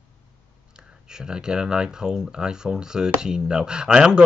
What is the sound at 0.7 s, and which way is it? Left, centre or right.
Speech, centre.